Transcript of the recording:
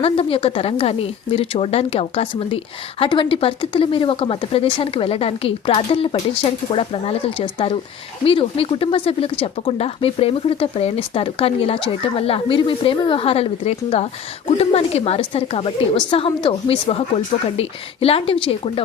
ఆనందం యొక్క తరంగాన్ని మీరు చూడడానికి అవకాశం ఉంది. అటువంటి పరిస్థితులు మీరు ఒక మత ప్రదేశానికి వెళ్ళడానికి, ప్రార్థనలు పఠించడానికి కూడా ప్రణాళికలు చేస్తారు. మీరు మీ కుటుంబ సభ్యులకు చెప్పకుండా మీ ప్రేమికుడితో ప్రయాణిస్తారు. కానీ ఇలా చేయటం వల్ల మీరు మీ ప్రేమ వ్యవహారాలు వ్యతిరేకంగా కుటుంబానికి మారుస్తారు. కాబట్టి ఉత్సాహంతో మీ స్పృహ కోల్పోకండి. ఇలాంటివి చేయకుండా.